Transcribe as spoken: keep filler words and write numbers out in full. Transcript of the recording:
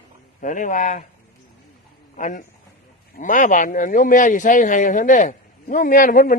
ก็เลยว่า อัน มาบ้านอันโยมแม่สิใส่ให้ซั่นเด้โยมแม่น่ะเพิ่น